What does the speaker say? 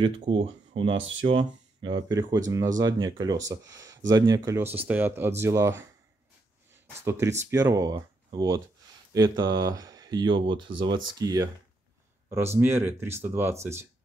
Передку у нас все. Переходим на задние колеса. Задние колеса стоят от ЗИЛа 131. Вот. Это ее вот заводские размеры 320.